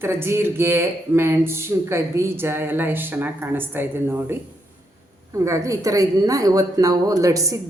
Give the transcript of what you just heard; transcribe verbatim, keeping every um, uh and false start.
ಥರ ಜೀರಿಗೆ, ಮೆಣಸಿನ್ಕಾಯಿ ಬೀಜ ಎಲ್ಲ ಎಷ್ಟು ಚೆನ್ನಾಗಿ ಕಾಣಿಸ್ತಾ ಇದೆ ನೋಡಿ. ಹಾಗಾಗಿ ಈ ಥರ ಇದನ್ನು ಇವತ್ತು ನಾವು ಲಟ್ಸಿದ್ದು.